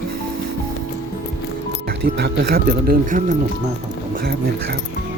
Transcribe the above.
จากที่พักนะครับ เดี๋ยวเราเดินข้ามถนนมาฝั่งตรงข้ามกันครับ